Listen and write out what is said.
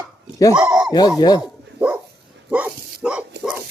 Gel gel gel.